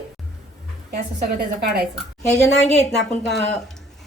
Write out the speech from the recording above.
हे असं सगळं त्याचं काढायचं. ह्या ज्या नांग्या आहेत ना आपण.